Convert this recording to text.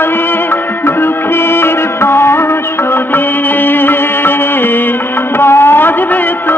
দুঃখের বাঁশরি বাজবে।